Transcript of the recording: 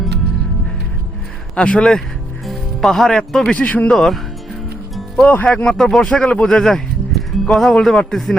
আসলে পাহাড় এত বেশি সুন্দর, ও একমাত্র বর্ষাকালে বোঝা যায়, কথা বলতে পারতেছি না।